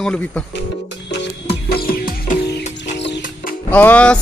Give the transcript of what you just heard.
Ngo lubipé.